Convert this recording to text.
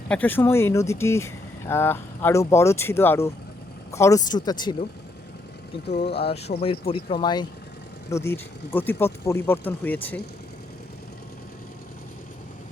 একটা সময় এই নদীটি আরও বড় ছিল, আরও খরস্রোতা ছিল, কিন্তু সময়ের পরিক্রমায় নদীর গতিপথ পরিবর্তন হয়েছে।